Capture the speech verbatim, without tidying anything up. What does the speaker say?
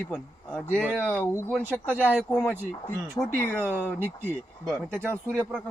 पण अं, जे अं, उगवण क्षमता जी आहे कोमाची ती हम्म. छोटी अं, निघतीये. बर. मग त्याच्यावर सूर्यप्रकाश.